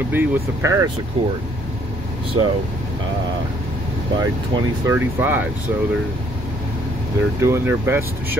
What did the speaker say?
Be with the Paris Accord. So by 2035. So they're doing their best to shut.